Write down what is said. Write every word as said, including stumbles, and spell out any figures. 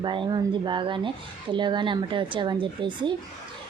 భయం ఉంది బాగానే, పిలవగానే అమ్మటే వచ్చావని చెప్పేసి.